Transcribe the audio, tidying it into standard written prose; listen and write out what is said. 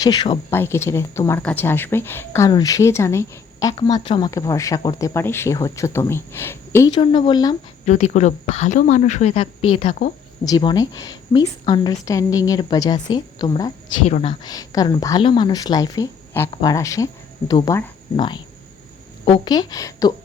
সে সবাইকে ছেড়ে তোমার কাছে আসবে, কারণ সে জানে একমাত্র আমাকে ভরসা করতে পারে সে হচ্ছে তুমি। এই জন্য বললাম, যদি কোনো ভালো মানুষ হয়ে পেয়ে থাকো জীবনে, মিসআন্ডারস্ট্যান্ডিংয়ের বজাসে তোমরা ছেড়ো না, কারণ ভালো মানুষ লাইফে একবার আসে, দুবার নয়। ওকে, তো।